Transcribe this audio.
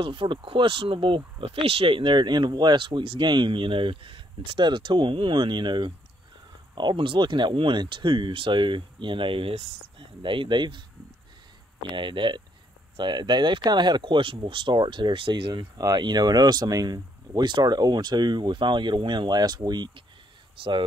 For the questionable officiating there at the end of last week's game, you know, instead of 2-1, you know, Auburn's looking at 1-2. So, you know, it's they've you know that so they've kind of had a questionable start to their season. You know, and us, I mean, we started 0-2. We finally get a win last week. So.